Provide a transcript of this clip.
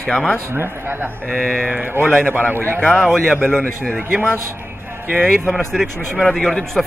Μας. Όλα είναι παραγωγικά, όλοι οι αμπελώνες είναι δικοί μας και ήρθαμε να στηρίξουμε σήμερα τη γιορτή του.